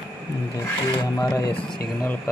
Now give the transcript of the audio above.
देखिए हमारा ये सिग्नल का।